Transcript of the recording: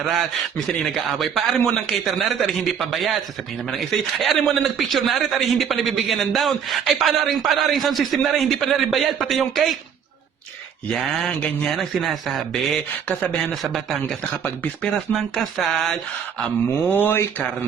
Minsan ay nag-aaway pa, ari mo ng cater na rin, ari hindi pa bayad. Sasabihin naman ng isa, ay ari mo na nagpicture na rin, ari hindi pa nabibigyan ng down. Ay paano aring sound system na rin, hindi pa na rin bayad, pati yung cake. Yan, ganyan ang sinasabi. Kasabihan na sa Batangas na kapag bisperas ng kasal, amoy karne.